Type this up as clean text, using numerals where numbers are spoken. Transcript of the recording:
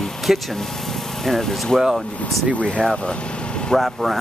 Kitchen in it as well, and you can see we have a wraparound.